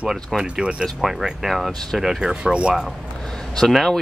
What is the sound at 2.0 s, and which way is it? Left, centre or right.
Speech, centre.